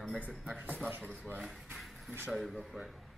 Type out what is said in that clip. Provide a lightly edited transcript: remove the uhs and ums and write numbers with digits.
It makes it extra special this way. Let me show you real quick.